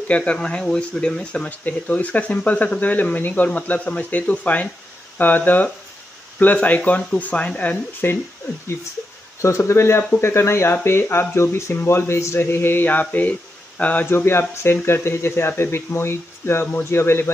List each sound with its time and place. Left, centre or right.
0.1 s speech: centre
9.4 s speech: left
14.1 s speech: left